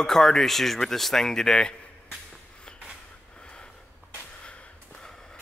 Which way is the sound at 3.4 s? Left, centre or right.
Centre.